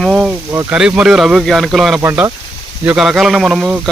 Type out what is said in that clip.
ఖరీఫ్ మరియు రబీకి అనుకూలమైన పంట. ఈ యొక్క రకాలను మనము.